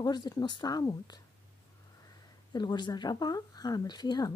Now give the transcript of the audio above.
غرزة نص عمود. الغرزة الرابعة هعمل فيها.